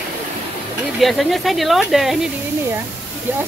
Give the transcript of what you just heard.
Ini biasanya saya di lodeh, ini di ini ya. Di.